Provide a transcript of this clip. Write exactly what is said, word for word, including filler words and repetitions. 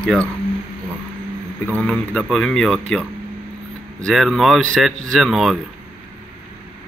Aqui, ó. Ó. Vou pegar um número que dá pra ver melhor aqui, ó. zero nove sete dezenove.